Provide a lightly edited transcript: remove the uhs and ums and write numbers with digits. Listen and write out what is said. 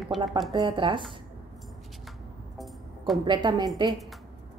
Por la parte de atrás, completamente.